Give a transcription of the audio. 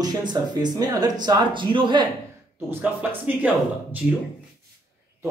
Gaussian surface में अगर charge zero है तो उसका फ्लक्स भी क्या होगा, जीरो। तो।